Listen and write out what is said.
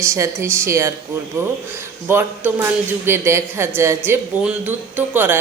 সাথে শেয়ার করব। বর্তমান যুগে দেখা যায় যে বন্ধুত্ব করা।